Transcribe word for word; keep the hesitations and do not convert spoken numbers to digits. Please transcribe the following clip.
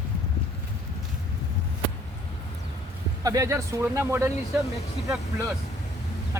આ બે હજાર સોળના મોડલની છે, maxi truck plus.